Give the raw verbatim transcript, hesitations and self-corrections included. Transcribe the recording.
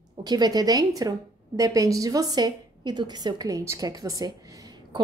O que vai ter dentro? Depende de você e do que seu cliente quer que você